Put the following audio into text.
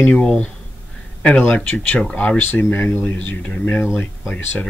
Manual and electric choke. Obviously, manually is you're doing manually, like I said.